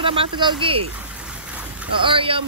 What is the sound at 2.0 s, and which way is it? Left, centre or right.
Speech, centre.